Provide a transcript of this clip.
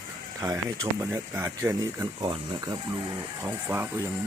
ถ่ายให้ชมบรรยากาศแค่นี้กันก่อนนะครับ ดูท้องฟ้าก็ยัง